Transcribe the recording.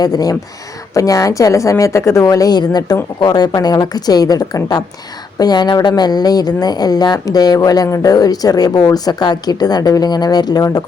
വേദനയും. അപ്പോൾ ഞാൻ ചില സമയത്തൊക്കെ ഇതുപോലെ ഇരുന്നിട്ടും കുറേ പണികളൊക്കെ ചെയ്തെടുക്കണ്ട. അപ്പോൾ ഞാനവിടെ മെല്ലെ ഇരുന്ന് എല്ലാം ഇതേപോലെ അങ്ങോട്ട് ഒരു ചെറിയ ബോൾസൊക്കെ ആക്കിയിട്ട് നടുവിലിങ്ങനെ വിരലുകൊണ്ടൊക്കെ.